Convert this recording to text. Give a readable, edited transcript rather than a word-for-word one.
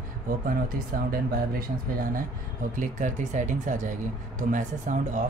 Open होती sound and vibrations पे जाना है और क्लिक करते ही सेटिंग्स आ जाएगी। तो message sound off.